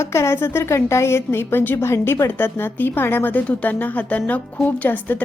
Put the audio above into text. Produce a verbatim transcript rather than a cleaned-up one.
करायचं तर कंटाळा येत नाही, पण जी भांडी पडतात ना ती पाण्यामध्ये धुताना हातांना खूप जास्त.